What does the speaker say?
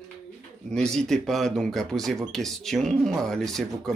N'hésitez pas donc à poser vos questions, à laisser vos commentaires.